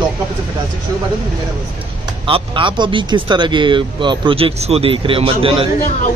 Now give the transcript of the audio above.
Lock Up is a fantastic show, but I don't think we made a sketch. आप अभी किस तरह के प्रोजेक्ट्स को देख रहे हो मद्देनजर?